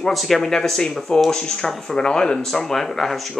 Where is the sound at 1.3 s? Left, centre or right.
Centre.